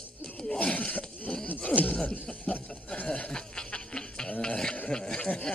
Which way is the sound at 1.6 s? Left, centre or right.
Left.